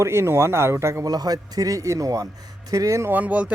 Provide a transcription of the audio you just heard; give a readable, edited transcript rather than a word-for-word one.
In 1, আর ওটাকে বলা হয় 3 in 1। 3 in 1 বলতে।